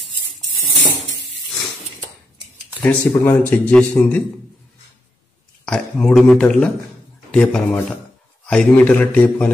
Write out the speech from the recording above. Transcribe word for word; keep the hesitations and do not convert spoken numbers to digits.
Friends, ఇప్పుడు మనం check చేసింది మూడు మీటర్ల టేప్ అనమాట. ఐదు మీటర్ల టేప్ అనేది.